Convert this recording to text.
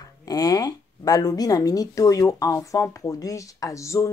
Hein? Balobi na minute oyo enfant prodige azongi.